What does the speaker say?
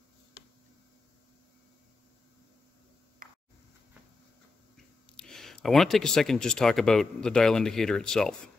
I want to take a second and just talk about the dial indicator itself.